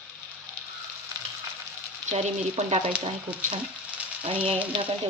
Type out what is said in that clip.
चारी मिरी पण टाकायचं आहे खूप छान. आणि झाकण.